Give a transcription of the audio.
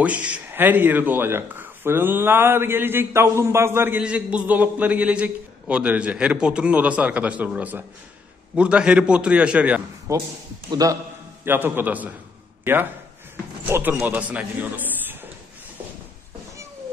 Boş, her yeri dolacak. Fırınlar gelecek, davlumbazlar gelecek, buzdolapları gelecek. O derece. Harry Potter'ın odası arkadaşlar burası. Burada Harry Potter yaşar yani. Hop, bu da yatak odası. Ya oturma odasına giriyoruz.